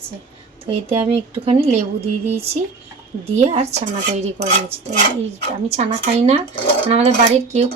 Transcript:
তো এতে আমি একটুখানি লেবু দিয়ে দিয়েছি, দিয়ে আর ছানা তৈরি করে নিয়েছি। তো এই আমি ছানা খাই না, মানে আমাদের বাড়ির কেউ।